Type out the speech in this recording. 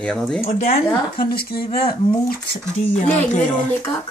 En av de. Og den kan du skrive mot diaré. Lege Veronica.